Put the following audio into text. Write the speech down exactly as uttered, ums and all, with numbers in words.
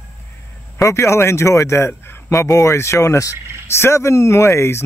Hope y'all enjoyed that. My boys showing us seven ways.